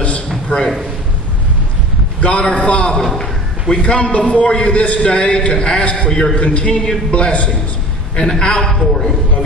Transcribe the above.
Us pray. God our Father, we come before you this day to ask for your continued blessings and outpouring of